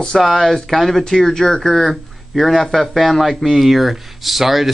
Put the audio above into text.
Sized, kind of a tearjerker. If you're an FF fan like me, you're sorry to